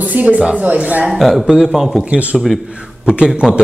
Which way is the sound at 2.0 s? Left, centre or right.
Right.